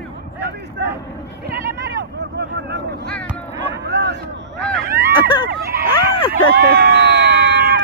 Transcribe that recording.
¡Tírale, Mario!